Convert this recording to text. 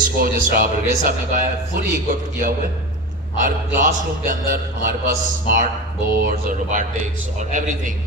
इसको जिस तरह ब्रिगेडियर साहब ने कहा है, फुली इक्विप्ड किया हुआ है। हर क्लासरूम के अंदर हमारे पास स्मार्ट बोर्ड्स और रोबोटिक्स और एवरीथिंग।